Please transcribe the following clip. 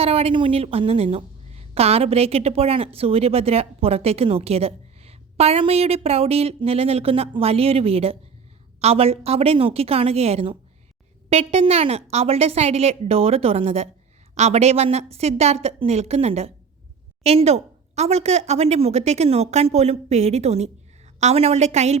തറവാടിന് മുന്നിൽ വന്നു നിന്നു. കാറ് ബ്രേക്കിട്ടപ്പോഴാണ് സൂര്യഭദ്ര പുറത്തേക്ക് നോക്കിയത്. പഴമയുടെ പ്രൗഢിയിൽ നിലനിൽക്കുന്ന വലിയൊരു വീട്. അവൾ അവിടെ നോക്കിക്കാണുകയായിരുന്നു. പെട്ടെന്നാണ് അവളുടെ സൈഡിലെ ഡോറ് തുറന്നത്. അവിടെ വന്ന് സിദ്ധാർത്ഥ് നിൽക്കുന്നുണ്ട്. എന്തോ അവൾക്ക് അവന്റെ മുഖത്തേക്ക് നോക്കാൻ പോലും പേടി തോന്നി. അവൻ അവളുടെ കയ്യിൽ